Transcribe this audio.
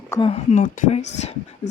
North Face.